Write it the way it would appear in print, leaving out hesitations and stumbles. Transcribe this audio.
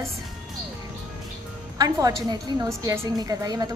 Unfortunately nose piercing नहीं करवाई है। मैं तो।